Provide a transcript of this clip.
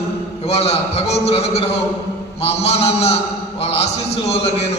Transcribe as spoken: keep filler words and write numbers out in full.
ఇవాళ భగవంతుడి అనుగ్రహం, మా అమ్మా నాన్న వాళ్ళ ఆశీస్సుల వల్ల నేను.